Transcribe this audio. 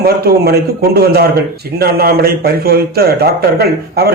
மருத்துவமனைக்கு கொண்டு வந்தார்கள். சின்ன அண்ணாமலை பரிசோதித்த டாக்டர்கள் அவர்